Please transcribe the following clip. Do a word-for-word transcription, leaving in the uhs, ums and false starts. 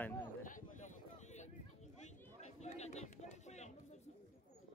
Nine, nine.